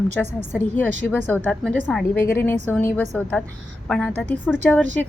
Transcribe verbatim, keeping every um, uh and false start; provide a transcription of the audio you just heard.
आमच्या सासरीही अशी बसवतात, म्हणजे साडी वगैरे नेसवूनही बसवतात, पण आता ती पुढच्या वर्षी.